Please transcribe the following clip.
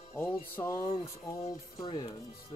Old Songs, Old Friends.